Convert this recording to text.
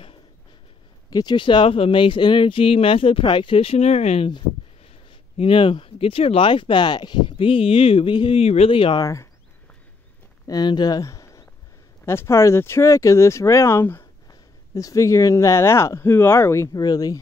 Get yourself a Mace Energy Method practitioner and, you know, get your life back. Be you. Be who you really are. And that's part of the trick of this realm, is figuring that out. Who are we, really?